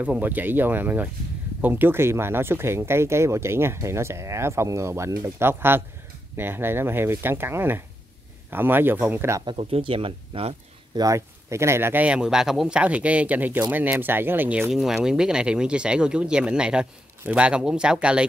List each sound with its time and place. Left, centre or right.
0.0 s speech: right
11.0 s speech: right
12.0 s speech: centre
14.7 s speech: centre